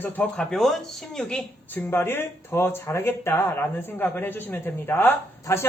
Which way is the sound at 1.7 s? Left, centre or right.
Left.